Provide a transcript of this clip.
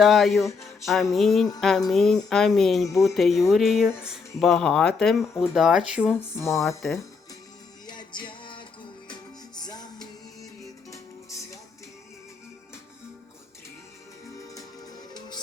Амінь, амінь, амінь. Бути Юрію багатим, удачу мати. Я дякую за мир і Дух Святий, котрий.